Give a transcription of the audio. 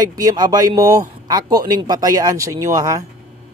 PM abay mo, ako ning patayaan sa inyo ha.